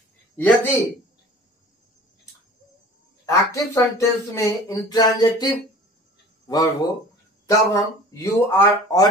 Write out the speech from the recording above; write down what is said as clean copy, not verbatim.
यदि active sentence में intransitive verb हो तब हम you are.